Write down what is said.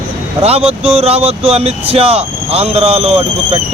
రావద్దు రావద్దు అమిత్ షా, ఆంధ్రాలో అడుగు పెట్ట.